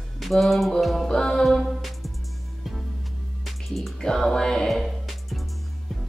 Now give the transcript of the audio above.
Boom, boom, boom. Keep going.